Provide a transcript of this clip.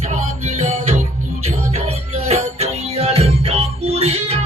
आली तुझ्या लेकराची अलंकापुरी.